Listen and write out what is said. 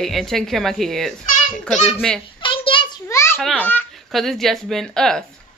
And taking care of my kids. Cause it's been, and guess what? Hold on. Cause it's just been us.